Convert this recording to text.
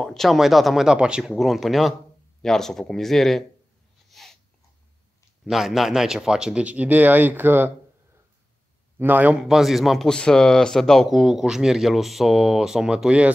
Ce am mai dat? Am mai dat pe aici cu gront pe ea. Iar s-a făcut mizerie. N-ai ce face. Deci ideea e că na, eu v-am zis, m-am pus să dau cu șmirghelul să o mătuiesc.